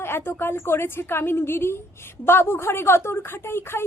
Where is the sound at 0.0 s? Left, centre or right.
Left.